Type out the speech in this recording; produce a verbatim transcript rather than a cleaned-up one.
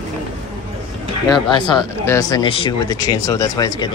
Yep, I saw there's an issue with the chain, so that's why it's getting.